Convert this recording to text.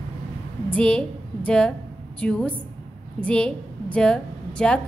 J, J, juice. J, J, jug.